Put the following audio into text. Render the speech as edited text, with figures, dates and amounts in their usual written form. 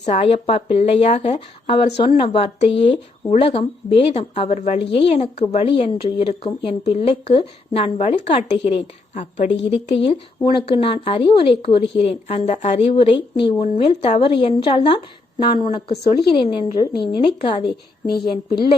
சாயப்பா பிள்ளையாக அவர் சொன்ன வார்த்தையே உலகம் வேதம். அவர் வழியே எனக்கு வழி என்று இருக்கும் என் பிள்ளைக்கு நான் வழிகாட்டுகிறேன். அப்படி இருக்கையில் உனக்கு நான் அறிவுரை கூறுகிறேன். அந்த அறிவுரை நீ உன்மேல் தவறு என்றால்தான் நான் உனக்கு சொல்கிறேன் என்று நீ நினைக்காதே. நீ என் பிள்ளை.